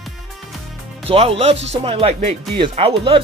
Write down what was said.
So I would love to see somebody like Nate Diaz. I would love to